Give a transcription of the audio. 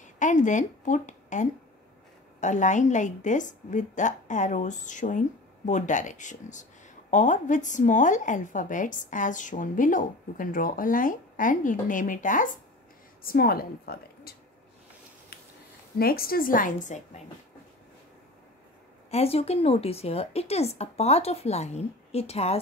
And then put a line like this with the arrows showing both directions, or with small alphabets as shown below. You can draw a line and name it as small alphabet. Next is line segment. As you can notice here, it is a part of line. It has